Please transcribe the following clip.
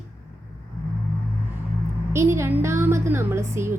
ഇനി രണ്ടാമത് നമ്മൾ സി.